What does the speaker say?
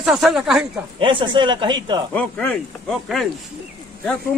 Esa es la cajita. Esa es la cajita. Ok, ok. Ya tú.